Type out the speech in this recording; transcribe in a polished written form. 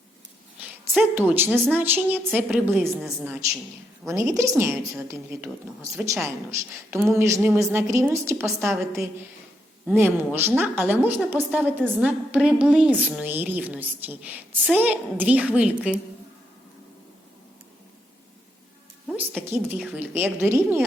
Це точне значення, це приблизне значення. Вони відрізняються один від одного, звичайно ж. Тому між ними знак рівності поставити не можна, але можна поставити знак приблизної рівності. Це дві хвильки. Ось такі дві хвильки. Як дорівнює.